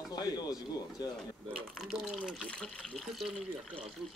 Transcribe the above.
하얘져가지고 진짜 네. 한 번을 못했다는 게 약간 아쉬울.